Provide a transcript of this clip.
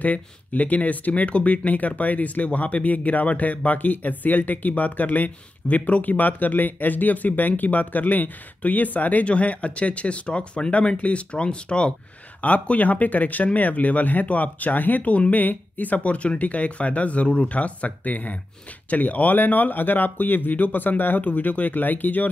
थे, लेकिन एस्टिमेट को बीट नहीं कर पाए, इसलिए वहां पे भी एक गिरावट है। बाकी HCL take की बात कर लें, विप्रो की बात कर लें, HDFC bank की बात कर लें, तो ये सारे जो हैं अच्छे अच्छे stock, fundamentally strong stock आपको यहाँ पे करेक्शन में अवेलेबल हैं, तो आप चाहें तो उनमें इस अपॉर्चुनिटी का एक फ़ायदा ज़रूर उठा सकते हैं। चलिए, all and all अगर आपको ये वीडियो पसंद आया हो तो वीडियो को एक लाइक कीजिए और।